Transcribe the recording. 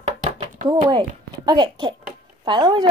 Go away. Okay. Finally.